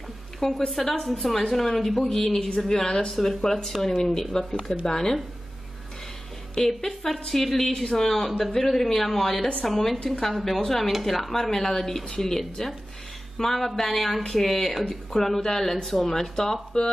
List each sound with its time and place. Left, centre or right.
0.4 s speech: centre
2.7 s speech: centre
6.6 s a woman's voice: centre